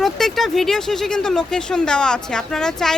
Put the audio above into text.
প্রত্যেকটা ভিডিও শেষে কিন্তু লোকেশন দেওয়া আছে, আপনারা চাইলে।